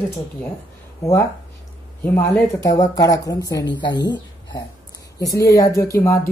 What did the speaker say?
जो चोटी है वह हिमालय तथा वह काराकोरम श्रेणी का ही है। इसलिए यह जो कि।